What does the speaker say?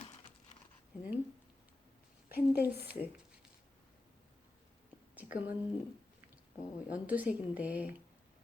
얘는 펜덴스. 지금은 뭐 연두색인데.